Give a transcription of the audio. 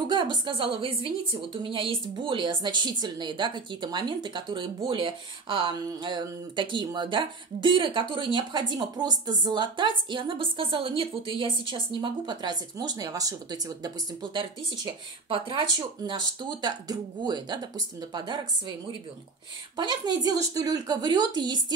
Другая бы сказала: вы извините, вот у меня есть более значительные, да, какие-то моменты, которые более такие, да, дыры, которые необходимо просто залатать, и она бы сказала: нет, вот я сейчас не могу потратить, можно я ваши вот эти вот, допустим, 1500 потрачу на что-то другое, да, допустим, на подарок своему ребенку. Понятное дело, что Лёлька врет, и, естественно,